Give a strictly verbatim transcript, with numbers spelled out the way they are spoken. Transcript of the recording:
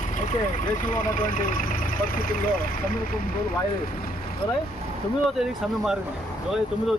అయితే దేశంలో ఉన్నటువంటి పరిస్థితుల్లో సమ్మె కొన్ని రోజులు వాయిదా వేసింది. జూలై తొమ్మిదవ తేదీకి సమ్మె మారింది. జూలై తొమ్మిదవ.